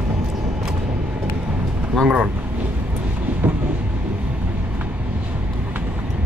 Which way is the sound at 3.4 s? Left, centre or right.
Right.